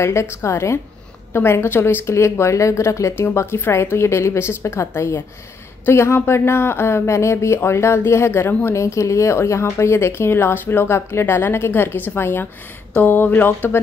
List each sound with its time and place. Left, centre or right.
0.0 s a woman's voice: left